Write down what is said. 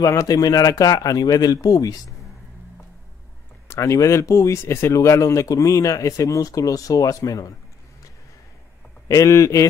Van a terminar acá a nivel del pubis. A nivel del pubis es el lugar donde culmina ese músculo psoas menor. Él